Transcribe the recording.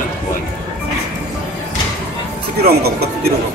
2D로 한번 가볼까? 2D로.